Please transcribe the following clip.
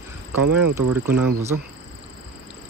कमायो उतापट्टि कुना बुझौँ।